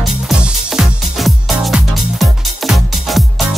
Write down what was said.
(no speech)